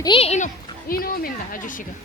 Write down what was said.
Ino, ino minda ajushi ga.